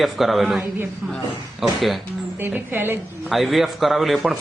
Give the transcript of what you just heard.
કરાવેલું? IVF માં. તે બી ફેલ જ ગયું. આઈવીએફ કરાવેલું એ પણ.